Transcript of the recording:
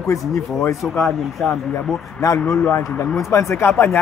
Kwezinye ivoice okanye mhlawumbi, yabo, nalo nolwandle, ndanibonisa uba ndiseKapa.